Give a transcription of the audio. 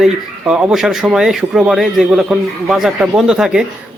এই অবসর সময়ে শুক্রবারে যেগুলো এখন বাজারটা বন্ধ থাকে।